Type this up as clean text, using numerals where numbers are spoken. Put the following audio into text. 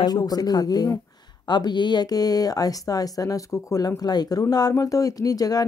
ऊपर ले गई हूँ। अब यही है कि आहिस्ता आहिस्ता ना उसको खोलम खुलाई करूँ। नॉर्मल तो इतनी जगह।